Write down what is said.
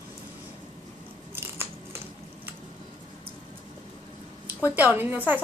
ก๋วยเตี๋ยวนี้ใส่